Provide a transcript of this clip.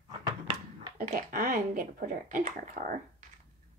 Okay, I'm going to put her in her car.